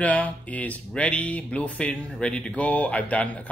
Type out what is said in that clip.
Is ready, bluefin ready to go. I've done a